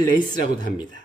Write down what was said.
레이스라고도 합니다.